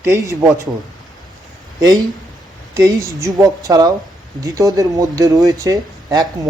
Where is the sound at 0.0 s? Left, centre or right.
Centre.